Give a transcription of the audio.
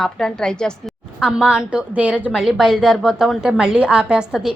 ఆపడానికి ట్రై చేస్తుంది. అమ్మ అంటూ ధీరజ్ మళ్ళీ బయలుదేరిపోతూ ఉంటే మళ్ళీ ఆపేస్తుంది.